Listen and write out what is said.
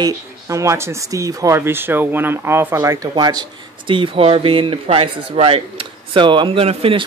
I'm watching Steve Harvey's show. When I'm off, I like to watch Steve Harvey and The Price is Right. So I'm going to finish.